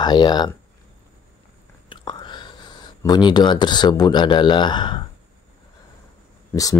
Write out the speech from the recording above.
Bahaya. Bunyi doa tersebut adalah: